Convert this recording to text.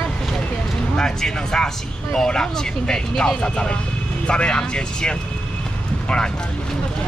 来，1、2、3、4、5、6、7、8、9、10，10个，10个人一个1000，好来。